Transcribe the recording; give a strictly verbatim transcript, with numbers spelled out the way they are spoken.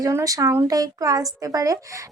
জন্য সাউন্ডটা একটু আসতে পারে।